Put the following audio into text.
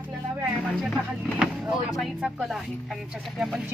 आपल्याला व्यायामाची आता हल्ली आपला कला आहे, त्यांच्यासाठी आपण.